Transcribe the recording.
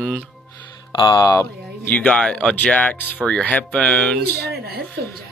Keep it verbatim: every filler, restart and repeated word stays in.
Uh, you got a jacks for your headphones.